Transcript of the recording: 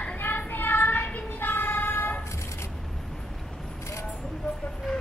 안녕하세요, 하이키입니다.